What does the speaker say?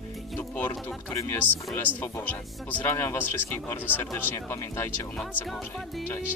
Do portu, którym jest Królestwo Boże. Pozdrawiam Was wszystkich bardzo serdecznie. Pamiętajcie o Matce Bożej. Cześć.